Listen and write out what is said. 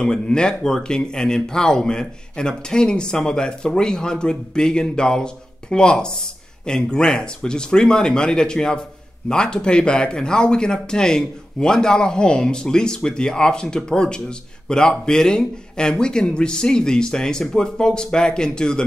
With networking and empowerment and obtaining some of that $300 billion plus in grants, which is free money, money that you have not to pay back, and how we can obtain $1 homes leased with the option to purchase without bidding, and we can receive these things and put folks back into the